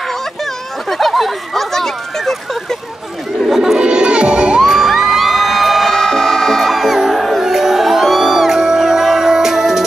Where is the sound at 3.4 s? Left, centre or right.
Centre.